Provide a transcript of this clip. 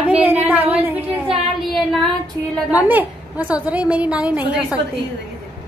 मेरी नानी हॉस्पिटल से आ लिए ना छुई लगा। मम्मी मैं सोच रही मेरी नानी नहीं हो सकती।